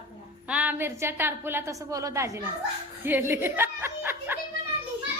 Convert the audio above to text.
हा, मिरच्या टारपुला तसं बोलव दाजीला. गेले.